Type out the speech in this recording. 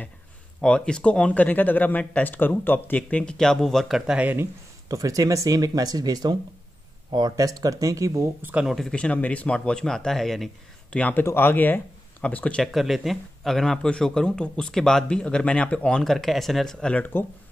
और इसको ऑन करने के बाद अगर मैं टेस्ट करूँ तो आप देखते हैं कि क्या वो वर्क करता है या नहीं। तो फिर से मैं सेम एक मैसेज भेजता हूँ और टेस्ट करते हैं कि वो उसका नोटिफिकेशन अब मेरी स्मार्ट वॉच में आता है या नहीं। तो यहाँ पे तो आ गया है, अब इसको चेक कर लेते हैं। अगर मैं आपको शो करूँ तो उसके बाद भी अगर मैंने यहाँ पे ऑन करके SNS alert को,